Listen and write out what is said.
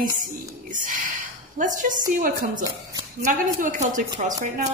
Pisces. Let's just see what comes up. I'm not going to do a Celtic cross right now.